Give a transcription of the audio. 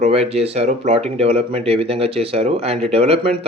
Provide చేశారు, plotting development ఏ విధంగా చేశారు అండ్ డెవలప్మెంట్.